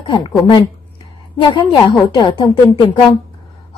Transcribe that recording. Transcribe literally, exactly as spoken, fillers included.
Hạnh của mình. Nhờ khán giả hỗ trợ thông tin tìm con.